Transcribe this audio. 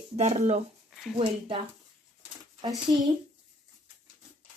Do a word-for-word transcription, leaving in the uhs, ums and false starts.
Darlo vuelta así.